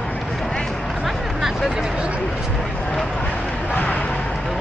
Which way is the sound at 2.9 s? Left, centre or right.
Left.